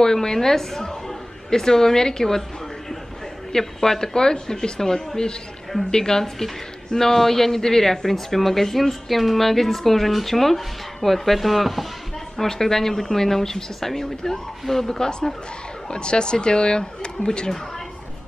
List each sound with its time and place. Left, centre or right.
0.0 s a woman's voice: centre
3.5 s speech: centre
12.4 s speech: centre